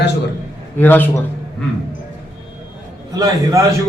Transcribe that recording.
Sugar. Heera sugar. ಅಲ್ಲ, ಹಿರಾ.